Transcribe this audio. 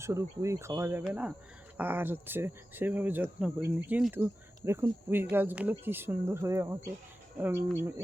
সরু পুঁই খাওয়া যাবে না, আর হচ্ছে সেভাবে যত্ন করিনি। কিন্তু দেখুন পুঁই গাছগুলো কী সুন্দর হয়ে আমাকে।